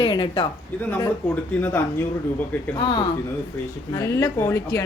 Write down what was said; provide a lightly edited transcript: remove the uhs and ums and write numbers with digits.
കേട്ടോ. ഇത് നമ്മൾ കൊടുക്കുന്നത് 500 രൂപക്കൊക്കെയാണ് കൊടുക്കുന്നത്, ഫ്രീ ഷിപ്പിംഗ്. നല്ല ക്വാളിറ്റിയാണ്.